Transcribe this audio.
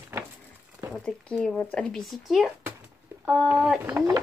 Вот такие вот орбизики. И